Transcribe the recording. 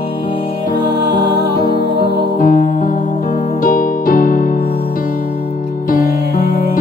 (no speech)